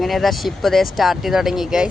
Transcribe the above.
അങ്ങനെ ഷിപ്പ് ദേ സ്റ്റാർട്ട് ചെയ്ത് തുടങ്ങി ഗൈസ്.